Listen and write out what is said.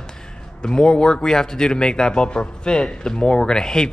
The more work we have to do to make that bumper fit, the more we're gonna hate.